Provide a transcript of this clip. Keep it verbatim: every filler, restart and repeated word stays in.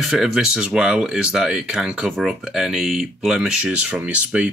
Benefit of this as well is that it can cover up any blemishes from your speed.